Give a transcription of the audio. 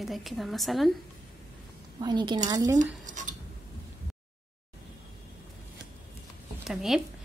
ده كده مثلا، وهنيجي نعلم. تمام.